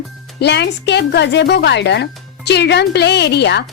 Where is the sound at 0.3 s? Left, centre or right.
Left.